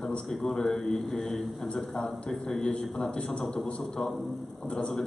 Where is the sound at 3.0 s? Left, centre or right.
Left.